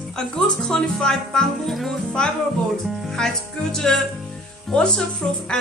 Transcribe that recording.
A good conified bamboo wood fiberboard has good waterproof